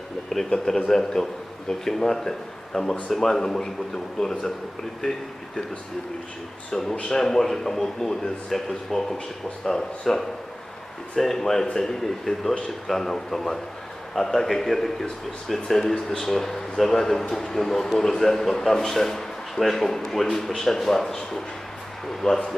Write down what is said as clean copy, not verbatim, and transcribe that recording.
Наприклад, розетка до кімнати, там максимально може бути в одну розетку прийти і піти до слідуючої. Все, ну ще може там одну десь якось боком ще поставити. Все. І це має ця лінія йти до щитка на автомат. А так як є такі спеціалісти, що заведе в кухню на одну розетку, а там ще шлейфом поліпи ще 20 штук. Ну, 20.